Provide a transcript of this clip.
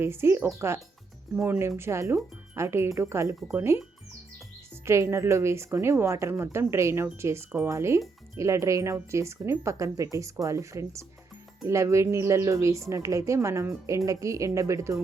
వేసి ఒక 3 నిమిషాలు అటు ఇటు కలుపుకొని స్ట్రైనర్లో వేసుకొని వాటర్ మొత్తం డ్రైన్ అవుట్ చేసుకోవాలి. ఇలా డ్రైన్ అవుట్ చేసుకుని పక్కన పెట్టేసుకోవాలి ఫ్రెండ్స్. ఇలా వేడి నీళ్ళల్లో వేసినట్లయితే మనం ఎండకి ఎండబెడుతూ.